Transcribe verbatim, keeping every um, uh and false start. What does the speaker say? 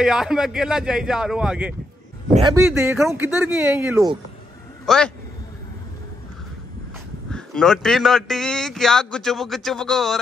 यार मैं अकेला जाई जा रहा हूँ आगे, मैं भी देख रहा हूँ किधर गए हैं ये लोग। ओए नोटी नोटी क्या गुचुप गुचुप हो।